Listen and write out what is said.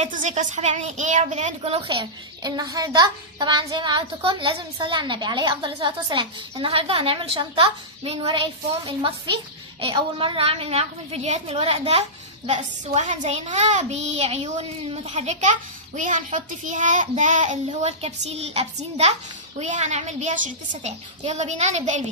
ازيكم يا أصحابي، عاملين إيه؟ يا رب دايما تكونوا بخير. النهارده طبعا زي ما عودتكم لازم نصلي على النبي عليه أفضل الصلاة والسلام. النهارده هنعمل شنطه من ورق الفوم المطفي. أول مرة اعمل معاكم في الفيديوهات من الورق ده بس، وهنزينها بعيون متحركة، وهنحط فيها ده اللي هو الكبسيل الابسين ده، وهنعمل بيها شريط الستان. يلا بينا نبدا الفيديو.